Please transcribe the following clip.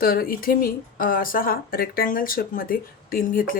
तर इथे मी असा हा रेक्टँगल शेपमध्ये टीन घेतले.